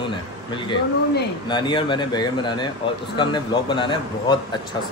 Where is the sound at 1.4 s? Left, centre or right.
Centre.